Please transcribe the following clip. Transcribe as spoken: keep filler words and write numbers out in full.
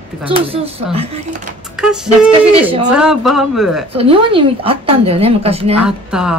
って感じ。そうそうそう、うん。上がれ。懐かしい。懐かしいでしょ。ザ・バム。そう、日本にあったんだよね、昔ね。あった。